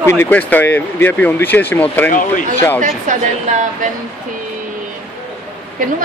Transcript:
Quindi questa è via Pio XI, 30. All'altezza del 20. Che numero?